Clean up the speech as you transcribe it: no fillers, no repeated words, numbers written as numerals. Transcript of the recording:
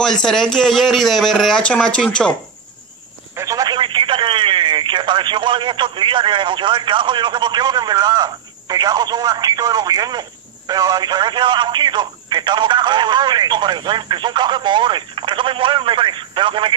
El Cerequi Jerry de BRH Machine Shop. Es una revistita que apareció por ahí estos días, que me pusieron el cajo, yo no sé por qué, porque en verdad mis cajos son un asquito de los viernes. Pero la diferencia de los asquitos, que estamos todos presentes, es un cajo de pobres. Eso mi mujer de lo que me